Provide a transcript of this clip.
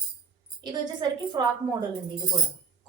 ఇది వచ్చేసరికి frock model అండి. ఇది కూడా.